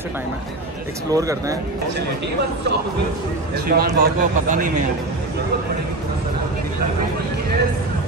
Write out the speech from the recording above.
Time है, explore करते हैं। श्रीमान भाव को पता नहीं मैं यहाँ।